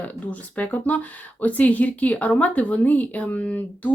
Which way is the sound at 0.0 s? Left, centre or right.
Left.